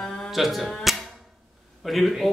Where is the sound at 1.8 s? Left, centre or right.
Centre.